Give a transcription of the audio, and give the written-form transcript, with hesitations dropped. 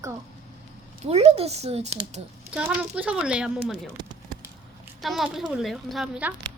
모르겠어요, 저도. 저 한번 부셔볼래요, 한 번만요. 한번 부셔볼래요. 감사합니다.